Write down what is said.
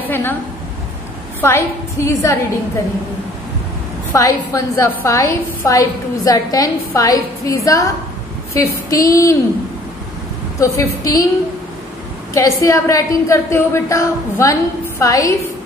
है ना, 5 3 ज़ा रीडिंग करेंगे। 5 1 ज़ा 5, 5 2 ज़ा 10, 5 3 ज़ा 15। तो 15 कैसे आप राइटिंग करते हो बेटा? 1 5।